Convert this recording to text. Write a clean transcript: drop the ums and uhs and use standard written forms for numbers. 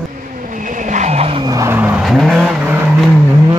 (no speech)